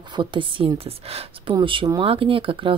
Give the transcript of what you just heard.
Фотосинтез. С помощью магния как раз.